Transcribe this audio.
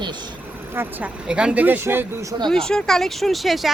আচ্ছা, এখান থেকে শেষ 200 টাকা। 200-র কালেকশন শেষ।